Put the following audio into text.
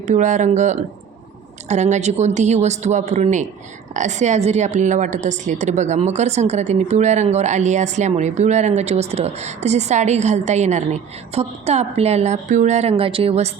पिवळा रंगाची कोणतीही वस्तू वापरू नये असे जरी आपल्याला वाटत असले तरी बघा, मकर संक्रांतीने पिवळ्या रंगावर आली असल्यामुळे पिवळ्या रंगाचे वस्त्र तसेच साडी घालता येणार नाही. फक्त आपल्याला पिवळ्या रंगाचे वस्त्र.